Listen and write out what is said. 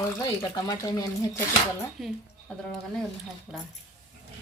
ಈಗ ಟಮಾಟೆ ಎಣ್ಣೆ ಹೆಚ್ಚಿಟ್ಟಿದ್ವಲ್ಲ, ಅದ್ರೊಳಗನೆ ಇದನ್ನ ಹಾಕ್ಬಿಡೋಣ.